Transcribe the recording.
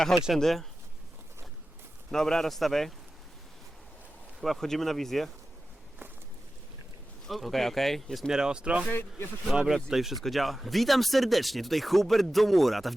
Chodź tędy. Dobra, rozstawiaj. Chyba wchodzimy na wizję. Okej, jest w miarę ostro. Okej, jesteśmy na wizji. Dobra, tutaj wszystko działa. Witam serdecznie, tutaj Hubert Domura. Ta.